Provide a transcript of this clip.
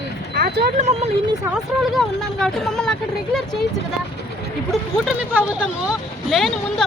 ఆ చోట్ల మమ్మల్ని ఇన్ని సంవత్సరాలుగా ఉన్నాం కాబట్టి మమ్మల్ని అక్కడ రెగ్యులర్ చేయొచ్చు కదా. ఇప్పుడు కూటమి ప్రభుత్వము లేని ముందు.